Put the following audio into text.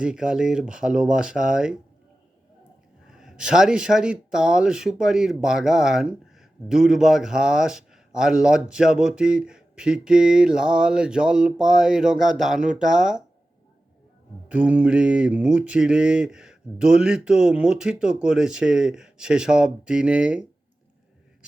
কালের ভালোবাসায়। সারি সারি তাল সুপারির বাগান, দূর্বা ঘাস আর লজ্জাবতীর ফিকে লাল জলপাই রঙা দানটা দুমড়ে মুচড়ে দলিত মথিত করেছে সেসব দিনে।